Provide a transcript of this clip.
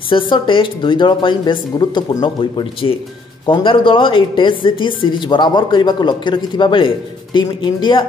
ଶେଷ ଟେଷ୍ଟ ଦୁଇ ଦଳ ପାଇଁ ବେଶ୍ ଗୁରୁତ୍ୱପୂର୍ଣ୍ଣ ହୋଇପଡ଼ିଛି। କଙ୍ଗାରୁ ଦଳ ଏହି ଟେଷ୍ଟ ଜିତି ସିରିଜ୍ ବରାବର କରିବାକୁ ଲକ୍ଷ୍ୟ ରଖିଥିବା ବେଳେ ଟିମ୍ ଇଣ୍ଡିଆ।